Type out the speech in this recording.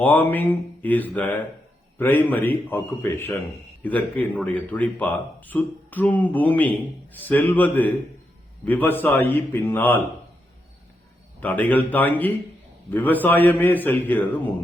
Farming is the primary occupation. இதற்கு என்னுடைய துடிப்பா, சுற்றும் பூமி செல்வது விவசாயி பின்னால், தடைகள் தாங்கி விவசாயமே செல்கிறது.